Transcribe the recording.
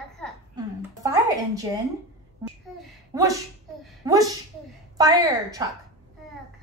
Fire engine. Whoosh, whoosh. Fire truck.